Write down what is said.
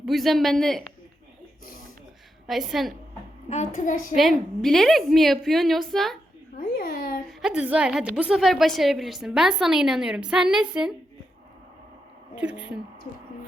Bu yüzden ben de... Ay sen Arkadaşlar. Ben bilerek mi yapıyorsun yoksa? Hayır. Hadi Zuhal, hadi bu sefer başarabilirsin. Ben sana inanıyorum. Sen nesin? Türksün. Türk'üm.